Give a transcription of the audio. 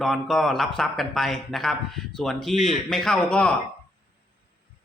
รก็รับทรัพย์กันไปนะครับ ส่วนที่ไม่เข้าก็